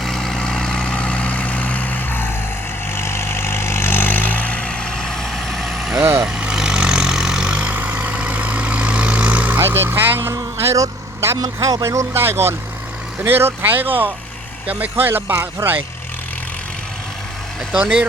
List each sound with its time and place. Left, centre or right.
0.0 s vehicle: centre
6.0 s vehicle: right
6.2 s vehicle: centre
9.6 s speech: right
10.6 s vehicle: right
11.4 s speech: right
17.7 s speech: centre